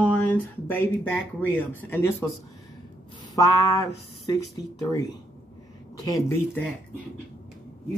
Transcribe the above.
Baby back ribs, and this was $5.63. Can't beat that. You